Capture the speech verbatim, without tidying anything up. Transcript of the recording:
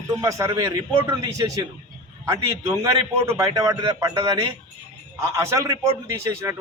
కుటుంబ సర్వే రిపోర్టును తీసేసిండ్రు. అంటే ఈ దొంగ రిపోర్టు బయట పడ్డ పడ్డదని ఆ అసలు రిపోర్టును తీసేసినటువంటి.